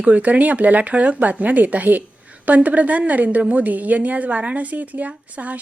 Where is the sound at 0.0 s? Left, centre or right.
Right.